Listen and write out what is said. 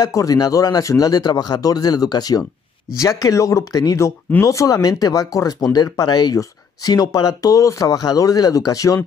La Coordinadora Nacional de Trabajadores de la Educación, ya que el logro obtenido no solamente va a corresponder para ellos, sino para todos los trabajadores de la educación.